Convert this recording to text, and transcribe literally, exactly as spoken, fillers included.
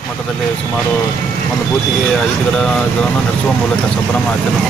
ಮಟ್ಟದಲ್ಲಿ ಸುಮಾರು ಒಂದು ಬೂತಿಗೆ ಐದು ಗಿಡಗಳನ್ನು ನಡೆಸುವ ಮೂಲಕ ಸಂಭ್ರಮ ಆಚರಣೆ.